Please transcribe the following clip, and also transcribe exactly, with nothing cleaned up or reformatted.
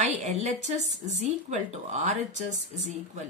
L H S is equal to R H S is equal.